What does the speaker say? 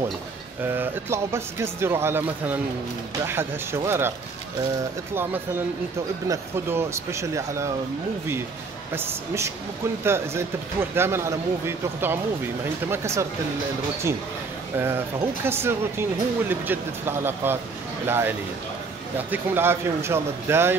اطلعوا بس قصدروا على مثلا بأحد هالشوارع، اطلع مثلا انت وابنك خده specially على movie، بس مش ممكن انت إذا انت بتروح دائما على movie تاخده على movie، ما هي انت ما كسرت الروتين. فهو كسر الروتين هو اللي بجدد في العلاقات العائلية. يعطيكم العافية وان شاء الله دائما.